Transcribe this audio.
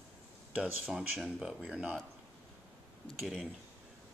Does function, but we are not getting